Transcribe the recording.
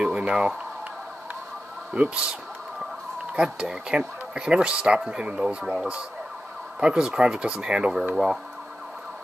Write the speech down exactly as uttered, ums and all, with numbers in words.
Now. Oops. God dang, I can't, I can never stop from hitting those walls. Probably because the Crownvic doesn't handle very well.